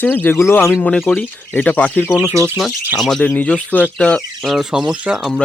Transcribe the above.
যেগুলো আমি মনে করি এটা পাখির কোনো দোষ নয়, আমাদের নিজস্ব একটা সমস্যা। আমরা।